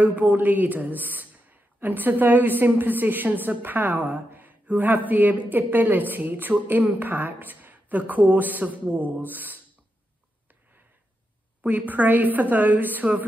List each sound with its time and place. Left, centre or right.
0.0 s speech: right
11.6 s speech: right